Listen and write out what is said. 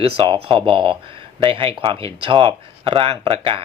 อสคบได้ให้ความเห็นชอบร่างประกาศ